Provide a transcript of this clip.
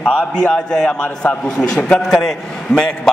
आप भी आ जाए, हमारे साथ उसमें शिरकत करें। मैं एक।